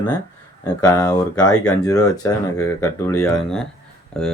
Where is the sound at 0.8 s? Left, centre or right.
Centre.